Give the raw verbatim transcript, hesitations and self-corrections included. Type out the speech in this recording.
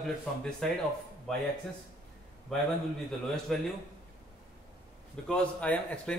From this side of y axis, y one will be the lowest value, because I am explaining.